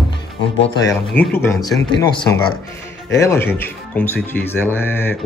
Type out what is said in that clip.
Vamos botar ela muito grande, você não tem noção, cara. Ela, gente, como se diz, ela é